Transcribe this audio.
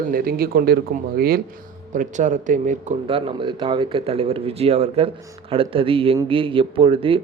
நெருங்கி கொண்டிருக்கும் வகையில் பிரச்சாரத்தை மேற்கொண்டார் நமது தவெக தலைவர் விஜய் அவர்கள். அடுத்தது எங்கு, எப்பொழுது?